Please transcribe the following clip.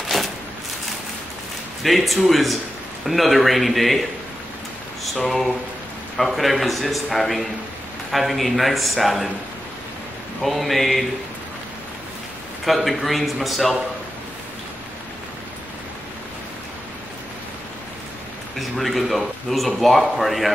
Day two is another rainy day, so how could I resist having a nice salad? Homemade, cut the greens myself. This is really good though. There was a block party.